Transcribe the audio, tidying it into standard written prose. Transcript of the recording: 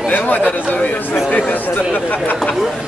Nemoj da razumiješ.